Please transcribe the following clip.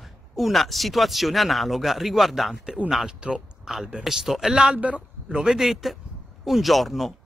Una situazione analoga riguardante un altro albero. Questo è l'albero, lo vedete, un giorno.